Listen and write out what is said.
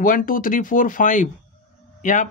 1 2 3 4 5 यहाँ।